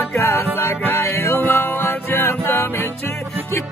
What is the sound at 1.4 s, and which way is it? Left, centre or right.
Music, left.